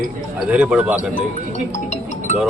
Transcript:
అధైర్యపడబాకండి. గౌరవ.